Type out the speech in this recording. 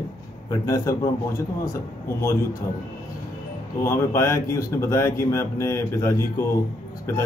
घटनास्थल पर हम पहुंचे तो वहाँ सब वो मौजूद था। वो तो वहाँ पे पाया कि उसने बताया कि मैं अपने पिताजी।